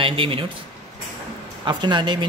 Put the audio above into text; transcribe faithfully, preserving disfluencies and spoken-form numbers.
ninety minutes. After ninety minutes.